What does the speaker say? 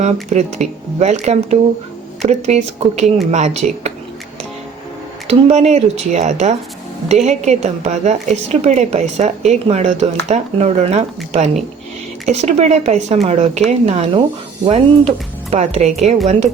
Prithvi. Welcome to Prithvi's Cooking Magic. ತುಂಬಾ ರುಚಿಯಾದ, ದೇಹಕ್ಕೆ ತಂಪಾದ ಹೆಸರುಬೇಳೆ ಪಾಯಸ ಹೇಗೆ ಮಾಡೋದು ಅಂತ ನೋಡೋಣ ಬನ್ನಿ. ಹೆಸರುಬೇಳೆ ಪಾಯಸ ಮಾಡೋಕ್ಕೆ ನಾನು ಒಂದು ಪಾತ್ರೆಗೆ 1